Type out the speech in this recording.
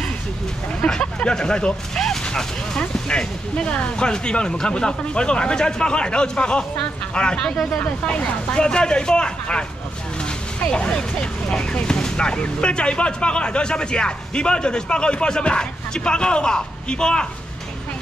不要讲太多啊！哎，那个快的地方你们看不到，我讲来，要吃100块来，得100块，好来，对对对对，杀一条，要再吃一波啊，来，来，要吃一包100块来，得啥物食？一包就100块，一包啥物来？100块好无？一包啊。